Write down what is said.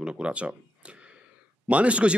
कुरा छ। मानिसको।